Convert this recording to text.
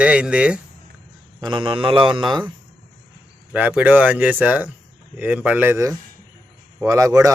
అయింది. మనం నున్నలో ఉన్నాం. ర్యాపిడో ఆన్ చేసా, ఏం పడలేదు. ఓలా కూడా.